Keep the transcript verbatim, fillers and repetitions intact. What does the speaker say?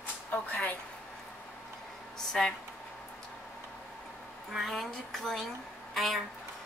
Okay, so my hands are clean, and